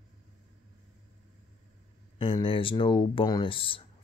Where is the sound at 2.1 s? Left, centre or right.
Centre.